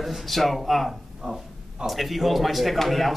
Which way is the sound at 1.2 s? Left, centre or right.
Centre.